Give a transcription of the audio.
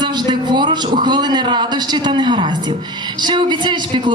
Завжди поруч у хвилини радощі та негараздів. Чи обіцяєш піклуватися?